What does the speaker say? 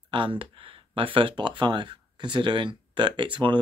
And my first Black 5, considering that it's one of the